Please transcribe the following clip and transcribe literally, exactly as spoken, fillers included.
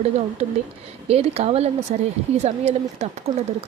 తోడుగా ఉంటుంది. ఏది కావాలన్నా సరే ఈ సమయంలో మీకు తప్పకుండా దొరుకుతుంది.